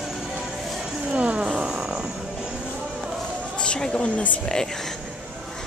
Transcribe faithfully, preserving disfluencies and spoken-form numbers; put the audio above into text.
Oh. Let's try going this way.